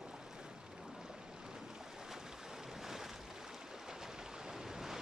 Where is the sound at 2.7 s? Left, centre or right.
Centre.